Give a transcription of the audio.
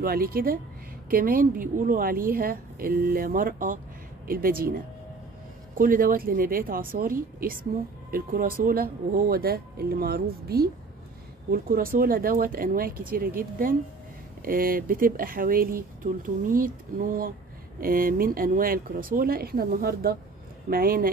عليه كده، كمان بيقولوا عليها المرأة البدينة. كل دوت لنبات عصاري اسمه الكراسولا، وهو ده اللي معروف بيه. والكراسولا دوت أنواع كتيرة جدا، بتبقى حوالي 300 نوع من أنواع الكراسولا. إحنا النهاردة معانا.